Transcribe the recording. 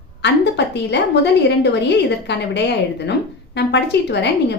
அந்த பத்தியில முதல் 2 வரியை இதற்கான விடையா எழுதணும். நான் படிச்சுக்கிட்டு வரேன், நீங்க.